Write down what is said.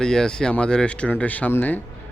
দাঁড়িয়ে আছি আমাদের রেস্টুরেন্টের সামনে।